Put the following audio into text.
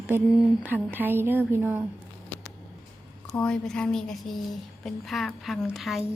เป็นฝั่งไทยเด้อพี่น้อง คอยไปทางนี้ก็สิเป็นภาคฝั่งไทย